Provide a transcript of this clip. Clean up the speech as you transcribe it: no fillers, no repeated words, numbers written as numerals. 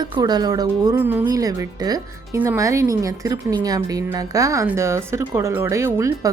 குடலோட ஒரு நுனியில் விட்டு இந்த மாதிரி நீங்கள் திருப்புனீங்க அப்படின்னாக்கா அந்த சிறுகுடலோடைய உள்